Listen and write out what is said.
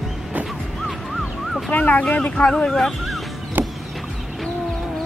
तो फ्रेंड आगे दिखा दो एक बार।